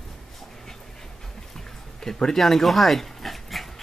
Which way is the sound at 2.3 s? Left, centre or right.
Centre.